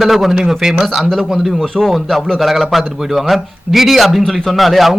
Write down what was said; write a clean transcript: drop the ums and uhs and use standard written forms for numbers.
அளவுக்கு வந்துட்டு இவங்க ஃபேமஸ். அந்த அளவுக்கு வந்துட்டு இவங்க ஷோ வந்து அவ்வளோ கலகலப்பா எடுத்துட்டு போயிடுவாங்க. டிடி அப்படின்னு சொல்லி சொன்னாலே.